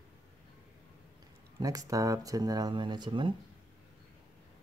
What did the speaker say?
Next, tap General Management.